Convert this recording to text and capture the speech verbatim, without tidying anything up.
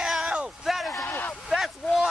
That is, that's water.